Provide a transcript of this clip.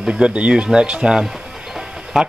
Be good to use next time. I